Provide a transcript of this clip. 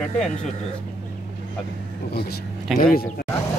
Ensure చేసుకుంటాం అది. Okay sir, thank you sir.